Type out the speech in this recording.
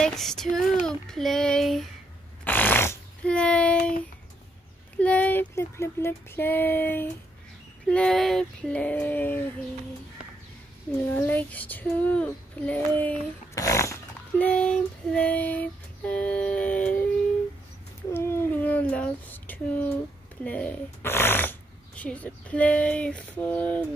Likes to play, play, play, play, play, play, play, play, play. Luna likes to play, play, play, play. Luna loves to play. She's a playful.